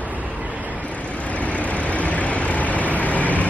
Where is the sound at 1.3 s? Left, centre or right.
Left.